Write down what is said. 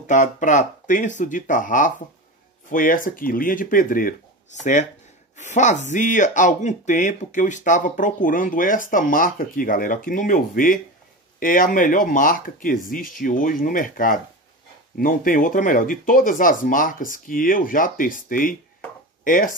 Para tenso de tarrafa foi essa aqui, linha de pedreiro, certo? Fazia algum tempo que eu estava procurando esta marca aqui, galera. Aqui no meu ver é a melhor marca que existe hoje no mercado. Não tem outra melhor. De todas as marcas que eu já testei, essa